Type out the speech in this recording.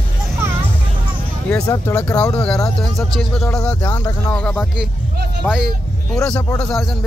ये सब थोड़ा क्राउड वगैरह, तो इन सब चीज़ पे थोड़ा सा ध्यान रखना होगा। बाकी भाई पूरा सपोर्ट है सार्जन।